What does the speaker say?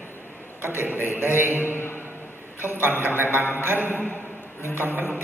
Có thể về đây không còn gặp lại bạn thân, nhưng con vẫn.